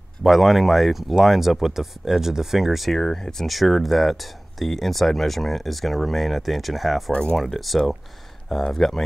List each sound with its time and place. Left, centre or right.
0.2 s speech: centre
2.9 s speech: centre
7.1 s speech: left
7.3 s speech: centre